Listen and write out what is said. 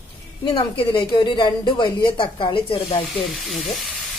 ഇനി നമുക്കിതിലേക്ക് ഒരു 2 വലിയ തക്കാളി ചെറുതാക്കി അരിഞ്ഞത്.